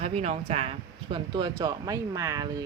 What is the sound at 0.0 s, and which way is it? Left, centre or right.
Speech, right.